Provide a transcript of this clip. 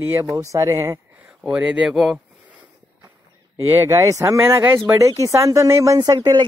लिए बहुत सारे हैं। और ये देखो ये गाइस, हम है ना गाइस बड़े किसान तो नहीं बन सकते, लेकिन।